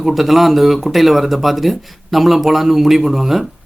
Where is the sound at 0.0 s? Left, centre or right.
Centre.